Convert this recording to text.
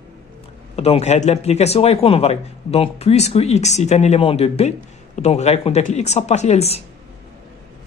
Donc هاد l'implication غيكون vrai. Donc puisque x est un élément de B, donc غيكون داك ال x appartient ل C.